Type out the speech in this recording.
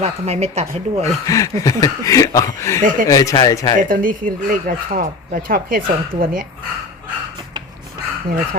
ว่าทำไมไม่ตัดให้ด้วย อ๋อเออใช่ใช่ แต่ตรงนี้คือเลขเราชอบ เราชอบแค่สองตัวเนี้ยนี่เราชอบ